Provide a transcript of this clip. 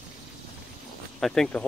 I think the whole